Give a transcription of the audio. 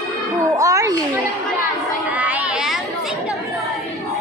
Who are you? I am Singapore.